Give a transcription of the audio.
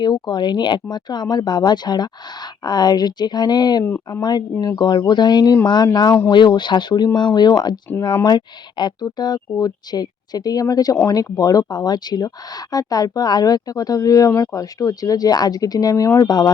কেউ করেনি, একমাত্র আমার বাবা ছাড়া। আর যেখানে আমার গর্ভধারিণী মা না হয়েও, শাশুড়ি মা হয়েও আমার এতটা করছে, সেটাই আমার কাছে অনেক বড় পাওয়া ছিল। আর তারপর আরও একটা কথা ভেবে আমার কষ্ট হচ্ছিলো যে আজকের দিনে আমি আমার বাবা।